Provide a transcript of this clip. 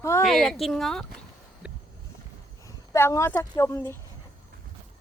โอ้ยอยากกินเงาะ ไปเอาเงาะจากยมดิ